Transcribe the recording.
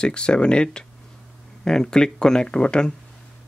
678 and click connect button.